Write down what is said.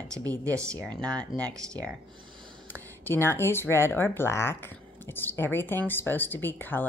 it to be this year, not next year. Do not use red or black. Everything's supposed to be color.